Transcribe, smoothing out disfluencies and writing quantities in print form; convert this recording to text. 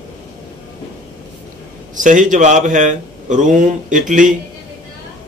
सही जवाब है रोम, इटली।